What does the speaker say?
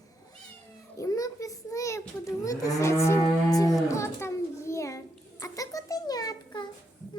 І ми пішли подивитися, чи хто там є. А та котенятка.